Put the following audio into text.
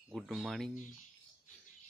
Good morning.